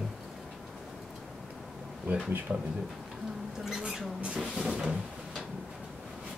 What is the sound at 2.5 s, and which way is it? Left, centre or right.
Speech, right.